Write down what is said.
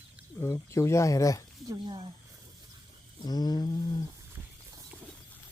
เกี่ยวยาให้ได้ เกี่ยวยา